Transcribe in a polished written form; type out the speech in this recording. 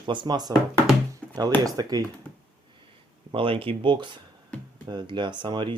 Пластмасова, але є ось такий маленький бокс для саморізів.